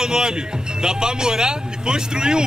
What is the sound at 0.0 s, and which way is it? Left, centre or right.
Speech, centre.